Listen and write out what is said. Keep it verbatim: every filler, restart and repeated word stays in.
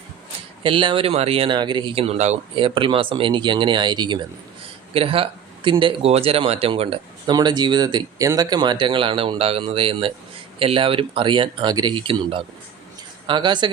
എല്ലാവരും അറിയാൻ ആഗ്രഹിക്കുന്നുണ്ടാകും ഏപ്രിൽ മാസം എനിക്ക് എങ്ങനെ ആയിരിക്കുമെന്ന്. ഗ്രഹത്തിന്റെ ഗോചര മാറ്റം കൊണ്ട് നമ്മുടെ ജീവിതത്തിൽ എന്തൊക്കെ മാറ്റങ്ങളാണ് ഉണ്ടാകുന്നത് എന്ന് എല്ലാവരും അറിയാൻ ആഗ്രഹിക്കുന്നുണ്ടാകും. ആകാശ.